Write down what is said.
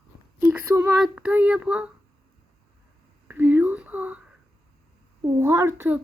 XO Mike'tan yapabiliyorlar. Oha artık.